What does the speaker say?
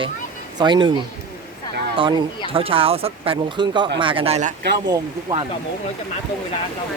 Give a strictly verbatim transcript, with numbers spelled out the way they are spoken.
ซอยหนึ่ง ตอนเช้าๆ สักแปดโมงครึ่งก็มากันได้แล้ว เก้าโมงทุกวัน เก้าโมงเราจะมาตรงเวลาเก้าโมง.